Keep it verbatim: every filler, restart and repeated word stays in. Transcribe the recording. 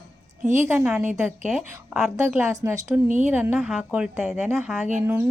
ಈಗ ನಾನಿದಕ್ಕೆ ಅರ್ಧ ಗ್ಲಾಸ್ನಷ್ಟು ನೀರನ್ನು ಹಾಕ್ಕೊಳ್ತಾ ಇದ್ದೇನೆ. ಹಾಗೆ ನುಣ್ಣಗೆ.